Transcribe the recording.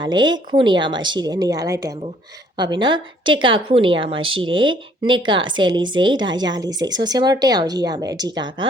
လဲခုနေရာမှာရှိတယ်နေရာလိုက်တန်ဖိုးဟုတ်ပြီနော်။တစ်ကခုနေရာမှာရှိတယ်နှစ်ကဆယ်လီစိတ်ဒါရာလီစိတ်ဆိုဆရာမတို့တက်အောင်ရေးရမယ်အဓိကက။